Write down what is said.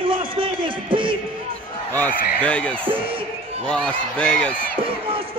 Las Vegas, beat Las Vegas. Las Vegas. Beat Las